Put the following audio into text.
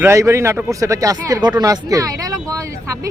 ড্রাইভারই নাটক করছে, এটা কি আজকের ঘটনা? আজকের? না, এটা হলো 26।